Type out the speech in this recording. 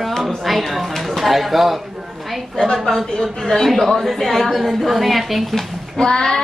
Aiko. Aiko. Aiko. Dapat paunti-unti lang yung doon. Kasi Aiko na doon. Mamaya, thank you. Wow.